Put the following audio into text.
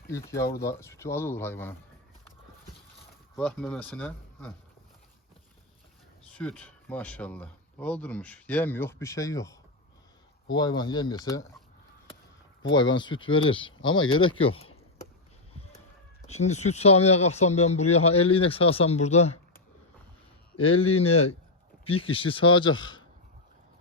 İlk yavruda sütü az olur hayvanın. Bak memesine. Heh. Süt maşallah. Doldurmuş. Yem yok, bir şey yok. Bu hayvan yem yese bu hayvan süt verir. Ama gerek yok. Şimdi süt sağmaya kalksam ben buraya, ha 50 inek sağsam burada 50 ineğe bir kişi sağacak.